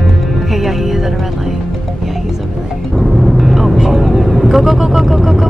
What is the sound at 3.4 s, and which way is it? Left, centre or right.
Vehicle, centre.